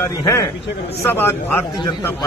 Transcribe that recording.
हैं, सब आज भारतीय जनता।